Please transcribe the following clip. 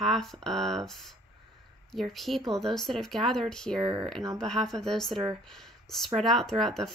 Behalf of your people, those that have gathered here, and on behalf of those that are spread out throughout the